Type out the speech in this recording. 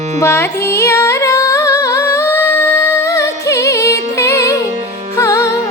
বাঁধিয়া রাখিতে।